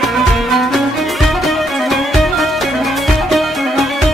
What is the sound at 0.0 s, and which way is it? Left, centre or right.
Music, centre.